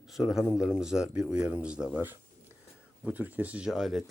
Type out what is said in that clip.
Sonra hanımlarımıza bir uyarımız da var. Bu tür kesici alet.